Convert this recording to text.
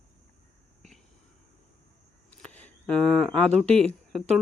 Adutty.